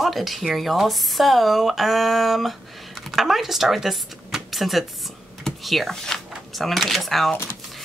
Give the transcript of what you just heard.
Here, y'all. So, I might just start with this since it's here. So I'm gonna take this out.